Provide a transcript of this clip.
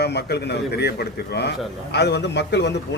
மக்களுக்கு நாங்கள் தெரியப்படுத்திடுறோம். அது வந்து மக்கள் வந்து.